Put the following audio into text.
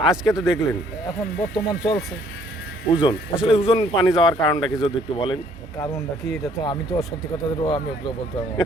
আজকে তো দেখলেন এখন বর্তমান চলছে। ওজন, আসলে ওজন পানি যাওয়ার কারণটা কি যদি একটু বলেন? কারণটা কি এটা তো আমি তো সত্যি কথা তো আমি ওগুলো বলতে পারবো না।